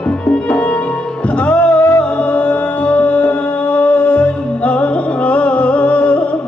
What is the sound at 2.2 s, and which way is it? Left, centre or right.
Music, left.